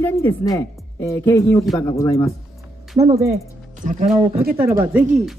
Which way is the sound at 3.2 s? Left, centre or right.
Centre.